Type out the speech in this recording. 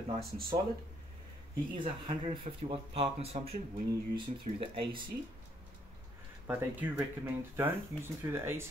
Nice and solid. He is 150 watt power consumption when you use him through the AC, but they do recommend don't use him through the AC.